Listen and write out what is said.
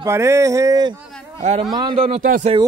Pareje. Armando no está seguro.